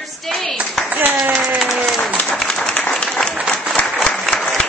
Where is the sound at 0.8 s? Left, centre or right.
Right.